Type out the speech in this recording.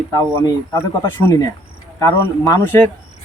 তাও আমি তাদের কথা শুনি না, কারণ মানুষের।